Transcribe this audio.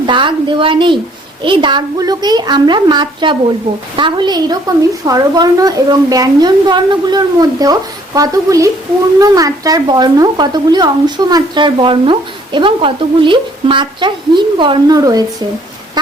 দাগ দেওয়া নেই। এই দাগগুলোকেই আমরা মাত্রা বলবো। তাহলে এইরকমই স্বরবর্ণ এবং ব্যঞ্জন বর্ণগুলোর মধ্যেও কতগুলি পূর্ণ মাত্রার বর্ণ, কতগুলি অংশ মাত্রার বর্ণ এবং কতগুলি মাত্রাহীন বর্ণ রয়েছে।